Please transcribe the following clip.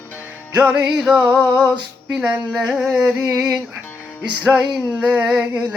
Canı dost bilenlerin İsrail'le.